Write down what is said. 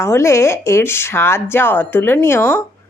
তাহলে এর স্বাদ যা অতুলনীয়।